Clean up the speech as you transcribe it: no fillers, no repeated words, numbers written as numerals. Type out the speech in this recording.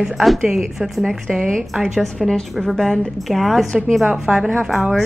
Update, so it's the next day. I just finished Riverbend Gap. This took me about 5.5 hours.